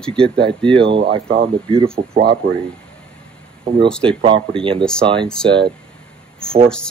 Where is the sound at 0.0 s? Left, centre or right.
Centre.